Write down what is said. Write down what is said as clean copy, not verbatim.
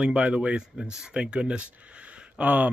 By the way, thank goodness.